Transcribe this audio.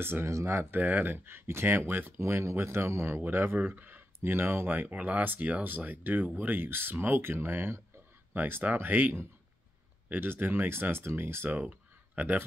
And it's not that, and you can't win with them or whatever, you know, like Orlosky, I was like, dude, what are you smoking, man? Like, stop hating. It just didn't make sense to me. So I definitely